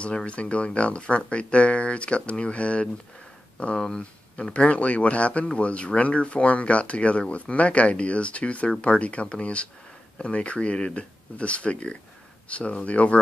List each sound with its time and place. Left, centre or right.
0.0 s speech: left